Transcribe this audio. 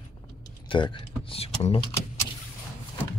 Так, секунду.